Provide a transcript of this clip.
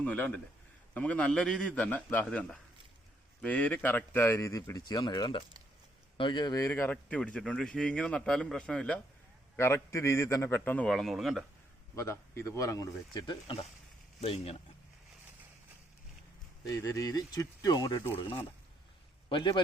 ഒന്നുമില്ല, കണ്ടില്ലേ? നമുക്ക് നല്ല രീതിയിൽ തന്നെ ദാ ഇത് കണ്ട, വേര് കറക്റ്റായ രീതിയിൽ പിടിച്ച് തന്നെ കണ്ട നോക്കിയാൽ വേര് കറക്റ്റ് പിടിച്ചിട്ടുണ്ട്. പക്ഷേ ഇങ്ങനെ നട്ടാലും പ്രശ്നമില്ല, കറക്റ്റ് രീതിയിൽ തന്നെ പെട്ടെന്ന് വളർന്നോളും കണ്ടോ. അപ്പോൾ അതാ ഇതുപോലെ അങ്ങോട്ട് വെച്ചിട്ട് കണ്ടോ, ദേ ഇങ്ങനെ ഇത് രീതി ചുറ്റും അങ്ങോട്ട് ഇട്ട് കൊടുക്കണം കണ്ടോ. വലിയ.